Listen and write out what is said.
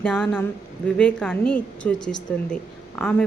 జ్ఞానం, వివేకాన్ని సూచిస్తుంది. ఆమె.